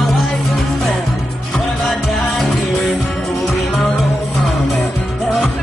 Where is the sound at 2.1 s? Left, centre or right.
Centre.